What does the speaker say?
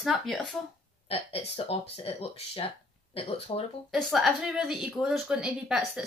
It's not beautiful. It's the opposite. It looks shit. It looks horrible. It's like everywhere that you go, there's going to be bits that